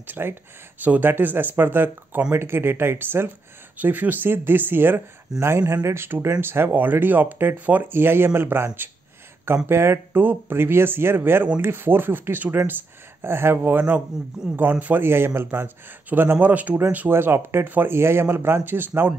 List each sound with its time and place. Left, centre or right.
0.0 s speech: right
5.3 s speech: centre
5.9 s speech: right
17.1 s speech: right